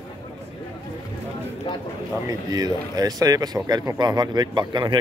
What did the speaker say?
Na medida. É isso aí, pessoal. Quero comprar uma vaca de leite bacana, vem.